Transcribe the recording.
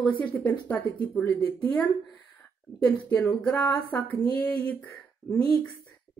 Folosește pentru toate tipurile de ten, pentru tenul gras, acneic, mixt.